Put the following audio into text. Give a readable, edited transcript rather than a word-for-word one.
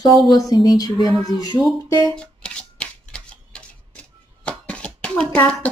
Sol, Lua, Ascendente, Vênus e Júpiter. Uma carta.